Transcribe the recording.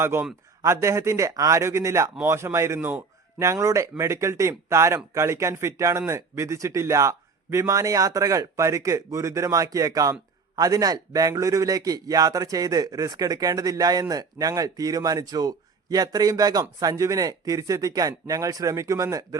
അദ്ദേഹത്തിന്റെ ആരോഗ്യനില മോശമായിരുന്നു. ഞങ്ങളുടെ മെഡിക്കൽ ടീം താരം കളിക്കാൻ ഫിറ്റാണെന്ന് വിധിച്ചിട്ടില്ല. വിമാനയാത്രകൾ പരിക്ക് ഗുരുതരമാക്കിയേക്കാം. അതിനാൽ ബാംഗ്ലൂരുവിലേക്ക് യാത്ര ചെയ്ത് റിസ്ക് എടുക്കേണ്ടതില്ല എന്ന് ഞങ്ങൾ തീരുമാനിച്ചു. എത്രയും വേഗം സഞ്ജുവിനെ തിരിച്ചെത്തിക്കാൻ ഞങ്ങൾ ശ്രമിക്കുമെന്ന്.